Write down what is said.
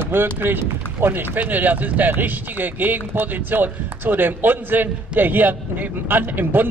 Möglich. Und ich finde, das ist der richtige Gegenposition zu dem Unsinn, der hier nebenan im Bund.